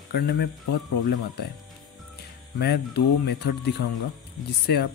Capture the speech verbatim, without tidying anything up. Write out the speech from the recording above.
करने में बहुत प्रॉब्लम आता है। मैं दो मेथड दिखाऊंगा जिससे आप।